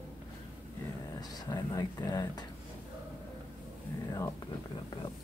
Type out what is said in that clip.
Yes, I like that. Yep.